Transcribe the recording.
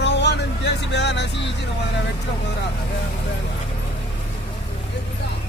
JCB தான் நசிங்கிச்சு போதுரா, வெடிச்சிட போதுரா.